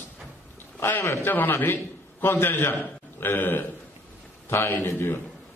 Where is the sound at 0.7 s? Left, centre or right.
Left.